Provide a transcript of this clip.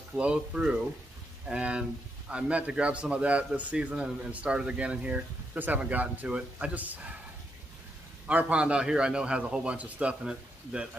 Flow through, and I meant to grab some of that this season and start it again in here. Just haven't gotten to it. Our pond out here I know has a whole bunch of stuff in it that I